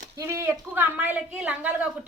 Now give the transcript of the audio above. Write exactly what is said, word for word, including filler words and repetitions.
ఇవి ఎక్కువగా అమ్మాయిలకి లంగాలుగా కుట్టి.